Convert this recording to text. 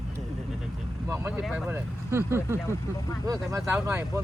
มองมันจะไปบ่เลย เออแต่มาสาวหน่อยบ่